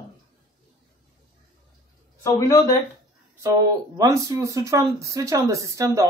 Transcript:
So we know that, so once you switch on the system, the